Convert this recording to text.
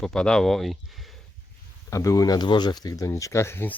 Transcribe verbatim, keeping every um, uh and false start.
Popadało i a były na dworze w tych doniczkach, więc